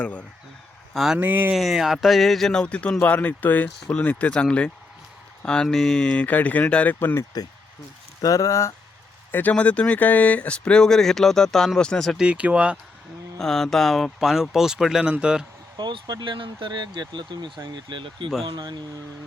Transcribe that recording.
बरं. आणि आता हे जे नवतीतून बाहेर निघतोय, फुलं निघते चांगले आणि काही ठिकाणी डायरेक्ट पण निघते, तर याच्यामध्ये तुम्ही काय स्प्रे वगैरे घेतला होता ताण बसण्यासाठी किंवा आता पाऊस पडल्यानंतर? पाऊस पडल्यानंतर एक घेतलं, तुम्ही सांगितलेलं क्युकॉन आणि.